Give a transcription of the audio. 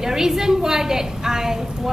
The reason why that I